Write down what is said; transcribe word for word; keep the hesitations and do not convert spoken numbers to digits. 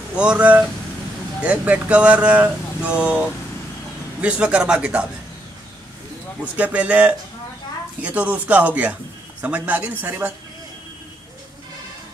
और एक bed cover जो विश्वकर्मा किताब है, उसके पहले ये तो रूस का हो गया, समझ में आ गई ना सारी बात।